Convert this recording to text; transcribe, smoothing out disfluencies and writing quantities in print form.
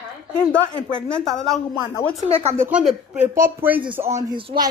Him don impregnate another woman. Na wetin make am dey come dey pour praises on his wife.